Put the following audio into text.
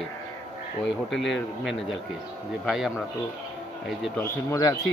ওই হোটেলের ম্যানেজারকে, যে ভাই আমরা তো এই যে ডলফিন মোড়ে আছি।